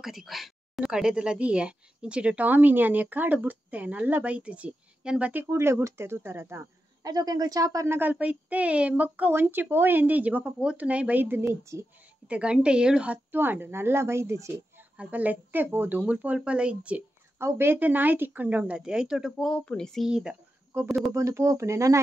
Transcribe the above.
ಕಡೆದಲ ದಿಯೆ ಇಂಚಿಡು ಟಾಮಿನಿ ಯಾನ್ ಎಕ್ಕಾಡು ಬುಡ್ತೆ ನಲ್ಲ ಬೈತಿಜಿ ಯಾನ್ ಬತ್ತಿ ಕೂಡ್ಲೆ ಬುಡ್ತೆ ತೂತರದ ಅದಕ್ಕೆ ಎಂಕಲ್ ಚಾಪರ್ನ ಅಲ್ಪ ಇತ್ತೆ ಬೊಕ್ಕ ಒಂಚಿ ಪೋಯೆಂದಿಜ್ಜಿ ಬೊಕ್ಕ ಪೋತು ನಾಯಿ ಬೈದು ಇಜ್ಜಿ ಇತ್ತೆ ಗಂಟೆ 7:10 ಆಂಡು ನಲ್ಲ ಬೈದಿಜಿ ಅಲ್ಪ ಲೆತ್ತೆ ಪೋದು ಮುಲ್ಪ ಅಲ್ಪಲ ಇಜ್ಜಿ ಅವು ಬೇತೆ ನಾಯಿ ತಿಕ್ಕೊಂಡುಂಡದೆ ಐತೊಟ್ಟು ಪೋಪುನೆ ಸೀದ ಗೊಬ್ಬದು ಗೊಬ್ಬೊಂದು ಪೋಪುನೆ ನನ್ನ.